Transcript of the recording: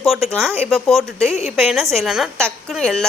போட்டுக்கலாம். இப்போ போட்டுட்டு இப்போ என்ன செய்யலாம்னா டக்குன்னு எல்லா.